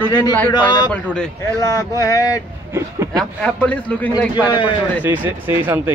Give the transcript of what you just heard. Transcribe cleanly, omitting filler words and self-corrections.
Looking like pineapple today. Ella, go ahead. Apple is looking like pineapple today. Say something.